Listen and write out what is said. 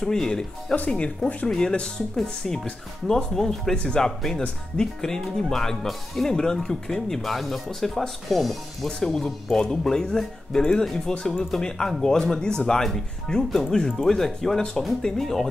Ele. É o seguinte, construir ele é super simples. Nós vamos precisar apenas de creme de magma. E lembrando que o creme de magma você faz como? Você usa o pó do Blaze, beleza? E você usa também a gosma de slime. Juntando os dois aqui, olha só, não tem nem ordem.